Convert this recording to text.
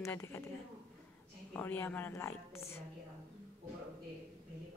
दिखाई दे रहा है और ये हमारा लाइट्स।